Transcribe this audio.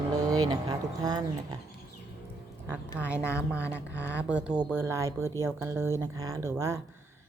เลยนะคะ ทุกท่านนะคะ ทักทายน้ำมานะคะ เบอร์โทรเบอร์ไลน์เบอร์เดียวกันเลยนะคะ หรือว่า